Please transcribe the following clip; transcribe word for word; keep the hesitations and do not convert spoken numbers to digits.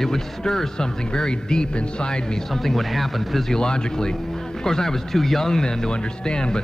It would stir something very deep inside me. Something would happen physiologically. Of course, I was too young then to understand, but